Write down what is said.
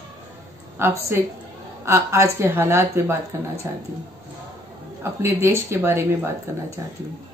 आपसे आज के हालात पे बात करना चाहती हूँ, अपने देश के बारे में बात करना चाहती हूँ।